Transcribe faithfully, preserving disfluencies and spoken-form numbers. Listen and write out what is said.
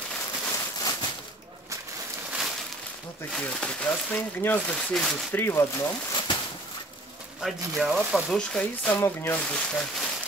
Вот такие вот прекрасные. Гнезда все идут три в одном. Одеяло, подушка и само гнездышко.